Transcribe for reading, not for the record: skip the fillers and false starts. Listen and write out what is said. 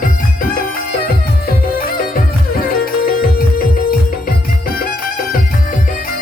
(no speech)